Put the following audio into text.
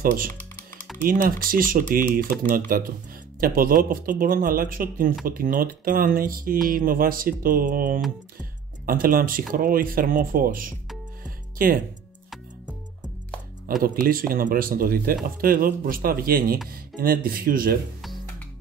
Ή να αυξήσω τη φωτεινότητά του. Και από εδώ, από αυτό μπορώ να αλλάξω την φωτεινότητα αν έχει με βάση το αν θέλω ένα ψυχρό ή θερμό φως. Και να το κλείσω για να μπορέσετε να το δείτε. Αυτό εδώ μπροστά βγαίνει, είναι diffuser.